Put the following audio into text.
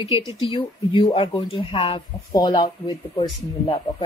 To you, you are going to have a fallout with the person you love, okay?